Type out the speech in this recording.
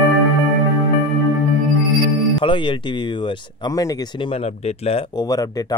Hello LTV viewers, நம்ம இன்னைக்கு cinema அப்டேட்டில் ஒவ்வொரு அப்டேட்டாக.